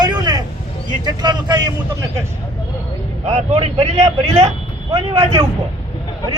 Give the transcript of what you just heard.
તોડ્યું ને એ જેટલાનું થાય એ હું તમને કહીશ. હા, તોડીને ભરી લે, ભરી લે. કોની વાજે ઊભો? ભરી.